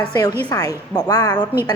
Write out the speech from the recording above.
เซลล์ที่ใส่บอกว่ารถมีปัญ